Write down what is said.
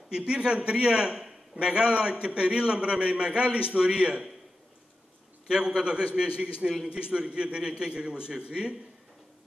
Υπήρχαν τρία μεγάλα και περίλαμπρα με μεγάλη ιστορία και έχω καταθέσει μια εισήγηση στην Ελληνική Ιστορική Εταιρεία και έχει δημοσιευθεί.